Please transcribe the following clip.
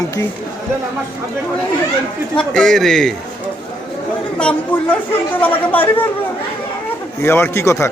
কি এ রে নাম বললো শুনতে আমাকে মারি ফেলবে। এ আবার কি কথা?